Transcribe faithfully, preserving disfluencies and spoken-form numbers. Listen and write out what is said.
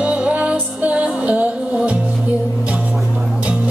I love you.